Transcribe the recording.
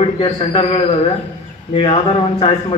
Covid care ಸೆಂಟರ್ಗಳಿದಾವೆ. ನೀವು ಯಾವ್ದಾರು ಒಂದು ಚಾಯ್ಸ್.